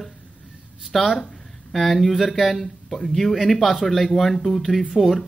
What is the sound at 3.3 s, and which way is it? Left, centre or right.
Speech, centre.